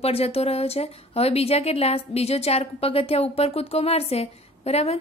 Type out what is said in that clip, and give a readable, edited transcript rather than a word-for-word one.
ઉપર જતો રહ્યો છે. હવે બીજા કેટલા? બીજો 4 પગથિયા ઉપર કૂદકો મારશે, બરાબર?